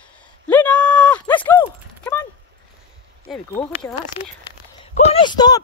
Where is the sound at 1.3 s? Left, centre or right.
Centre.